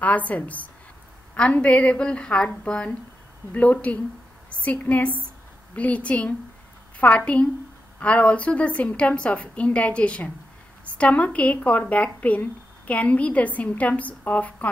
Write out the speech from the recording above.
Ourselves. Unbearable heartburn, bloating, sickness, bleaching, farting are also the symptoms of indigestion. Stomach ache or back pain can be the symptoms of